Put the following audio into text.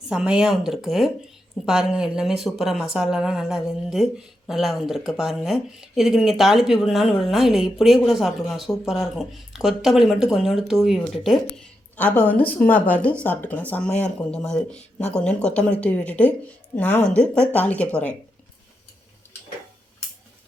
செமையாக வந்திருக்கு பாருங்கள். எல்லாமே சூப்பராக மசாலாலாம் நல்லா வெந்து நல்லா வந்திருக்கு பாருங்கள். இதுக்கு நீங்கள் தாளிப்பு விடனாலும் விடலாம், இல்லை இப்படியே கூட சாப்பிட்டுக்கலாம். சூப்பராக இருக்கும். கொத்தமல்லி மட்டும் கொஞ்சோண்டு தூவி விட்டுட்டு அப்போ வந்து சும்மா பார்த்து சாப்பிட்டுக்கலாம். செம்மையாக இருக்கும். இந்த மாதிரி நான் கொஞ்சோண்டு கொத்தமல்லி தூவி விட்டுட்டு நான் வந்து இப்போ தாளிக்க போகிறேன்.